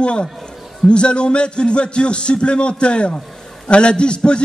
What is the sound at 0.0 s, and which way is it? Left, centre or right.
A man's voice, left.